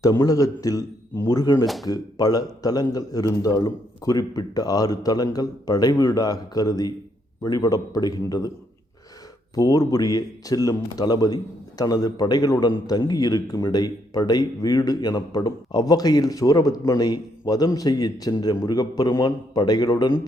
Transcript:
தமிழகத்தில் முருகனுக்கு பல தலங்கள் இருந்தாலும் குறிப்பிட்ட 6 தலங்கள் படைவீடாக கருதி வழிபடப்படுகின்றது. போர் புரிய செல்லும் தளபதி தனது படைகளுடன் தங்கியிருக்கும் இடை படை வீடு எனப்படும். அவ்வகையில் சூரபத்மனை வதம் செய்யச் சென்ற முருகப்பெருமான் படைகளுடன்